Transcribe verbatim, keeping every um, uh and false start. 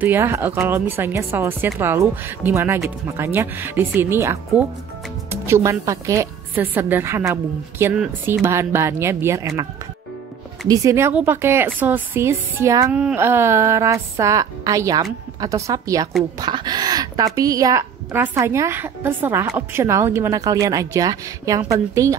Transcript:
Ya kalau misalnya sausnya terlalu gimana gitu. Makanya di sini aku cuman pakai sesederhana mungkin si bahan-bahannya biar enak. Di sini aku pakai sosis yang e, rasa ayam atau sapi ya, aku lupa. Tapi ya rasanya terserah, opsional gimana kalian aja. Yang penting